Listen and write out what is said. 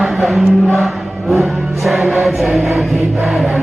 Ganga Uchchal जलधि।